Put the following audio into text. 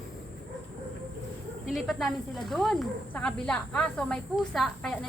Nilipat namin sila doon sa kabila. Kaso may pusa, kaya.